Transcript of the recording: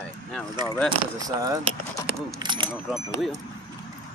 Now with all that to the side, ooh, I don't drop the wheel.